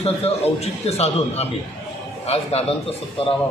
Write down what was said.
दिवसाचं औचित्य साधून आम्ही आज दादांचा 70वा.